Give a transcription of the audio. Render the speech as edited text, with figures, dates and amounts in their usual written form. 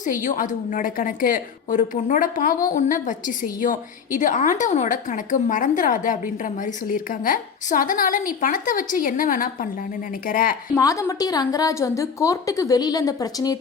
செய்யும், அது உன்னோட கணக்கு. ஒரு பொண்ணோட பாவம் உன்னை வச்சு செய்யும், இது ஆண்டவனோட கணக்கு, மறந்துடாத அப்படின்ற மாதிரி சொல்லியிருக்காங்க. ஸோ அதனால நீ பணத்தை வச்சு என்ன வேணா பண்ணலான்னு நினைக்கிற. மாதம்பட்டி ரங்கராஜ் வந்து கோர்ட்டுக்கு வெளியில அந்த பிரச்சனையை